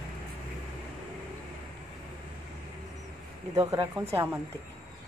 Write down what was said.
ఇదొక రకం చామంతి.